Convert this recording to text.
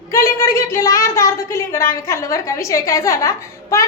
कलिंगड घेतलेला, अर्धा अर्ध कलिंगड आम्ही खाल्लं बरं का. विषय काय झाला?